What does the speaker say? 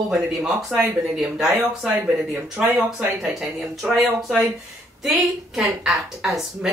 Vanadium oxide, vanadium dioxide, vanadium trioxide, titanium trioxide, they can act as